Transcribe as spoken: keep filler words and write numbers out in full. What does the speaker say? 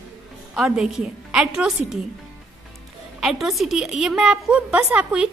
और देखिए atrocity, atrocity ये मैं आपको बस आपको ये।